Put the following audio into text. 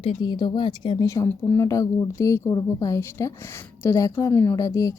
দিয়ে দেবো। আজকে আমি সম্পূর্ণটা গুড় দিয়েই করব পায়েসটা। তো দেখো আমি নোড়া দিয়ে।